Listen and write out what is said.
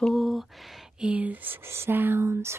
Four is sounds.